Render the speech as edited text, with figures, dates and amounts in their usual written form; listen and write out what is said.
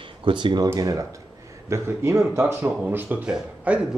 Kod signal generatora. Dakle, imam tačno ono što treba. Ajde da